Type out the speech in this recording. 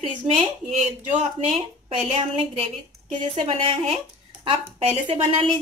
Fridge में ये जो आपने पहले हमने ग्रेवी के जैसे बनाया है, आप पहले से बना लीजिए।